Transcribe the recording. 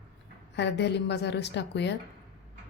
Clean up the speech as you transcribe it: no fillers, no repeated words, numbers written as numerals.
अर्ध्या लिंबाचा रस टाकूयात.